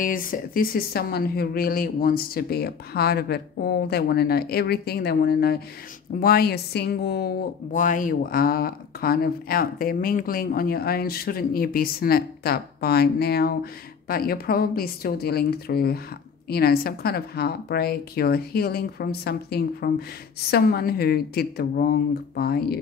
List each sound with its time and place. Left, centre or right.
0.0 s a woman's voice: left